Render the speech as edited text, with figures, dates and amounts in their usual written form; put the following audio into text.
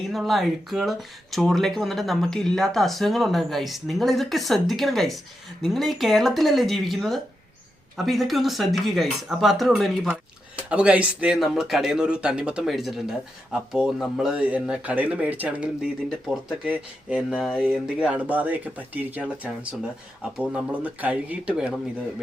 നിന്നുള്ള അഴുക്കുകൾ ചോറിലേക്ക് വന്നിട്ട് നമുക്ക് ഇല്ലാത്ത അസുഖങ്ങളുണ്ടാകും ഗൈസ്. നിങ്ങൾ ഇതൊക്കെ ശ്രദ്ധിക്കണം ഗൈസ്. നിങ്ങൾ ഈ കേരളത്തിലല്ലേ ജീവിക്കുന്നത്? അപ്പോൾ ഇതൊക്കെ ഒന്ന് ശ്രദ്ധിക്കുക ഗൈസ്. അപ്പോൾ അത്രേ ഉള്ളൂ എനിക്ക്. അപ്പോൾ ഗൈസ്, ദേ നമ്മൾ കടയിൽ നിന്ന് ഒരു തണ്ണിമത്തം മേടിച്ചിട്ടുണ്ട്. അപ്പോൾ നമ്മൾ എന്നാ കടയിൽ നിന്ന് മേടിച്ചാണെങ്കിലും ദേ ഇതിന്റെ പുറത്തൊക്കെ എന്നാ എന്തെങ്കിലും അണുബാധയൊക്കെ പറ്റിയിരിക്കാനുള്ള ചാൻസ് ഉണ്ട്. അപ്പോൾ നമ്മളൊന്ന് കഴുകിയിട്ട് വേണം ഇത്.